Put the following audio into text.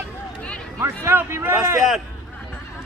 Marcel, be ready. Sebastian.